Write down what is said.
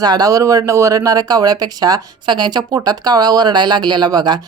झाडावर वरडणाऱ्या कावळ्यापेक्षा सगळ्यांच्या पोटात कावळा वरडायला लागलेला बघा.